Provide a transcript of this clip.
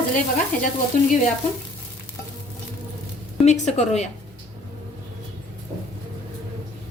भाजले बघा, ह्याच्यात ओतून घेऊया आपण, मिक्स करूया.